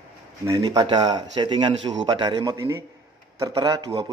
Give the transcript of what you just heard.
Nah, ini pada settingan suhu pada remote ini tertera 20.